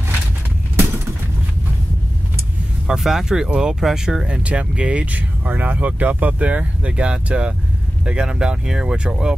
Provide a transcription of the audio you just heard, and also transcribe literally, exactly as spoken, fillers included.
Our factory oil pressure and temp gauge are not hooked up up there. They got, uh, they got them down here, which our oil